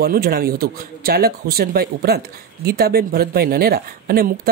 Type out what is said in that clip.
હોવાનું જણાવ્યું હતું. ચાલક હુસેનભાઈ ઉપરાંત ગીતાબેન ભરતભાઈ નનેરા અને મુક્તા.